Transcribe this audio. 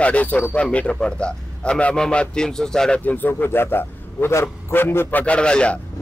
250 रुपया मीटर पड़ता। हमें 300 350 को जाता, उधर कौन भी पकड़ डाला।